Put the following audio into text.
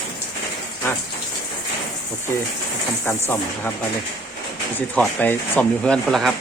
อ่ะ โอเคมาทำการซ่อมนะครับตอนนี้ สิถอดไปซ่อมอยู่เฮือนพุ่นละครับ